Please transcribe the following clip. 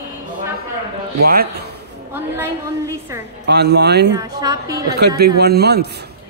What? Online only, sir. Online? Yeah, Shopee, It could be 1 month.